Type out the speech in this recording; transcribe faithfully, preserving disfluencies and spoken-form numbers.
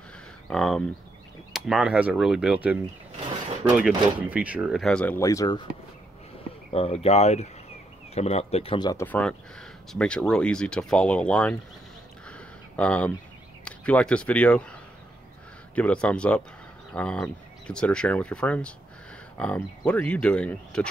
Um, mine has a really built-in, really good built-in feature. It has a laser, uh, guide coming out that comes out the front, so it makes it real easy to follow a line. Um, if you like this video, give it a thumbs up. Um, consider sharing with your friends. Um, what are you doing to